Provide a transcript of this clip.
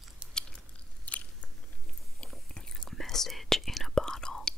Message in a bottle.